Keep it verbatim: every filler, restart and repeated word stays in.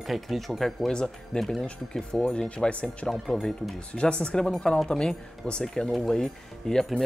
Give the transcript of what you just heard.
Qualquer crítica, qualquer coisa, independente do que for, a gente vai sempre tirar um proveito disso. E já se inscreva no canal também, você que é novo aí e é a primeira